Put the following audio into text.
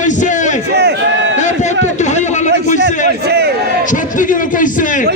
কইছে, এ দোহাই আল্লাহকে কইছে, সত্যি করে কইছে।